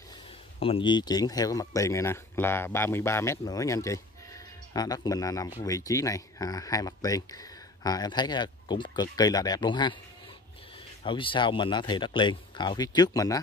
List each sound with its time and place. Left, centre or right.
0.6 s speech: centre
11.1 s speech: centre